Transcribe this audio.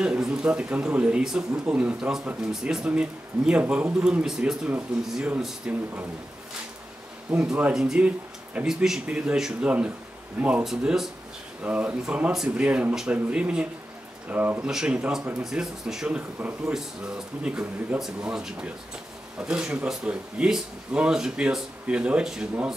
Результаты контроля рейсов, выполненных транспортными средствами, не оборудованными средствами автоматизированной системы управления. Пункт 2.1.9. Обеспечить передачу данных в МАУ ЦДС информации в реальном масштабе времени в отношении транспортных средств, оснащенных аппаратурой с спутниковой навигации ГЛОНАСС GPS. Ответ очень простой. Есть ГЛОНАСС GPS, передавайте через ГЛОНАСС.